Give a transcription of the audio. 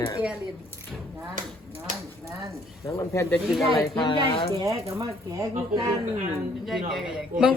แกเรียน นั่นนั่นนั่น น้องลำแพนจะกินอะไรคะ กินได้แก่ก็มาแก่คือกัน ยายแกก็อยาก เบิ่ง